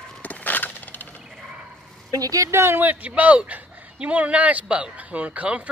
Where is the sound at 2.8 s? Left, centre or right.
Right.